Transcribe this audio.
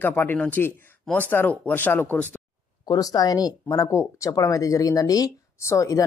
తేలికపాటి నుంచి మోస్తారు వర్షాలు కురుస్తాయని మనకు చెప్పడం అయితే జరిగిందండి. సో.